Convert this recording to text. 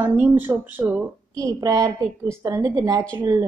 Neem సోప్స్కి priority ఎక్కువ ఇస్తారండి. ఇది న్యాచురల్.